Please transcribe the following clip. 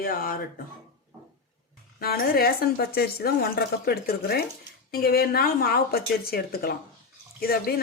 ஆறட்டும். நான் ரேஷன் பச்சரிசி தான் 1.5 கப் எடுத்துருக்குறேன். நீங்கள் வேணுனாலும் மாவு பச்சரிசி எடுத்துக்கலாம். இது அப்படியே.